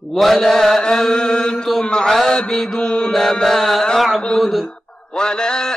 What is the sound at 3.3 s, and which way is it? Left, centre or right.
Mantra, centre.